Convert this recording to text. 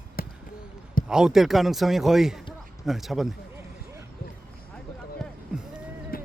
아웃될 가능성이 거의 잡았네.